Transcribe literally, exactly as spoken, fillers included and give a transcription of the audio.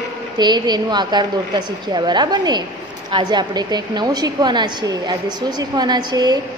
તે તેનું આકાર દોરતા શીખ્યા, બરાબર ને? આજે આપણે કંઈક નવું શીખવાના છે. આજે શું શીખવાના છે?